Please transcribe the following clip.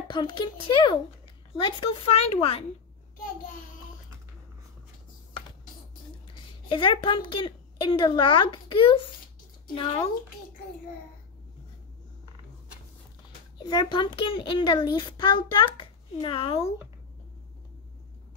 Pumpkin too. Let's go find one. Is there a pumpkin in the log goose? No. Is there a pumpkin in the leaf pile duck? No.